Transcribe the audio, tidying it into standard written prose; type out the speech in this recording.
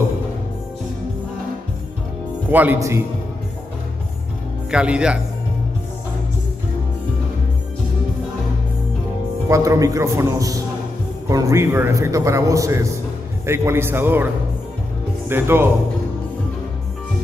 Quality, calidad. Cuatro micrófonos con reverb, efecto para voces, ecualizador, de todo.